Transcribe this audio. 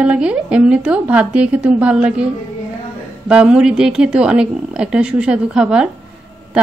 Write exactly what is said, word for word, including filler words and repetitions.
লাগে, এমনিতেও ভাত দিয়ে খেতে ভালো লাগে বা মুড়ি দিয়ে খেতেও অনেক একটা সুস্বাদু খাবার।